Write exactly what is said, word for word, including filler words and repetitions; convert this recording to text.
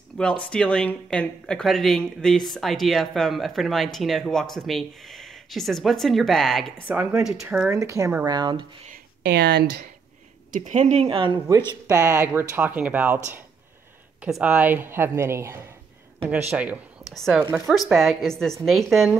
Well, stealing and accrediting this idea from a friend of mine, Tina, who walks with me. She says, what's in your bag? So I'm going to turn the camera around, and depending on which bag we're talking about, 'cause I have many, I'm gonna show you. So my first bag is this Nathan.